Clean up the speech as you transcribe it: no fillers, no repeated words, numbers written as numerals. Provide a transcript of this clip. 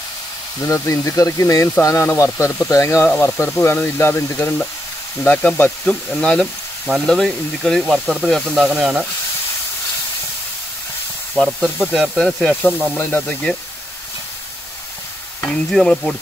ഇതിനകത്ത് ഇഞ്ചിക്കറിക്ക് മെയിൻ സാധനമാണ് വറുത്തരപ്പ്. തേങ്ങ വറുത്തരപ്പ് വേണം, ഇല്ലാതെ ഇഞ്ചിക്കറി ഉണ്ടാക്കാൻ പറ്റും. എന്നാലും നല്ലത് ഇഞ്ചിക്കറി വറുത്തരപ്പ് ചേർത്തുണ്ടാക്കണതാണ്. വറുത്തരപ്പ് ചേർത്തതിന് ശേഷം നമ്മളതിന്റെ അകത്തേക്ക് ഇഞ്ചി നമ്മൾ പൊടിച്ച്.